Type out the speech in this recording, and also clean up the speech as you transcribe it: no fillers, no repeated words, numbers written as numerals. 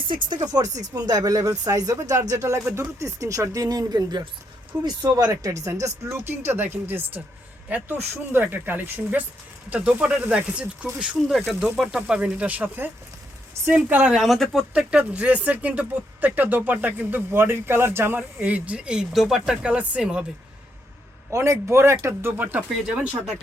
6 থেকে 46 পর্যন্ত available size হবে। যার যেটা লাগবে দ্রুত স্ক্রিনশট দিয়ে নিয়ে নেবেন ভিউয়ার্স। খুবই সোবার একটা ডিজাইন, জাস্ট লুকিংটা দেখেন ড্রেসটা, এত সুন্দর একটা কালেকশন। বেশ, এটা দোপাট্টাটা দেখেছি, খুবই সুন্দর একটা দোপাট্টা পাবেন এটার সাথে সেম কালারে। আমাদের প্রত্যেকটা ড্রেসের কিন্তু প্রত্যেকটা দোপাট্টা কিন্তু বডির কালার, জামার এই দোপাট্টার কালার সেম হবে। অনেক বড় একটা দোপাট্টা পেয়ে যাবেন, সাথে একটা।